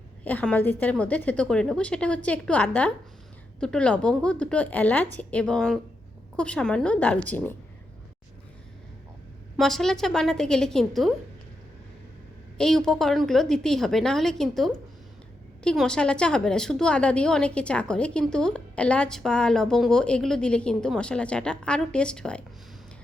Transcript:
হামালদিস্তার মধ্যে থেতো করে নেবো। সেটা হচ্ছে একটু আদা, দুটো লবঙ্গ, দুটো এলাচ এবং খুব সামান্য দারুচিনি। মশলা চা বানাতে গেলে কিন্তু এই উপকরণগুলো দিতেই হবে, না হলে কিন্তু ঠিক মশলা চা হবে না। শুধু আদা দিয়েও অনেকে চা করে, কিন্তু এলাচ বা লবঙ্গ এগুলো দিলে কিন্তু মশলা চাটা আরও টেস্ট হয়।